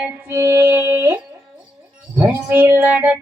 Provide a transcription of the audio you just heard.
भाई मी.